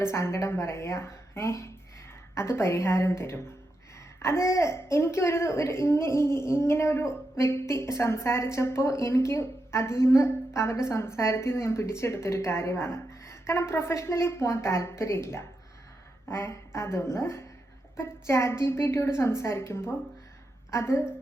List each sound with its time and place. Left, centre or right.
0.0 s a woman's voice: left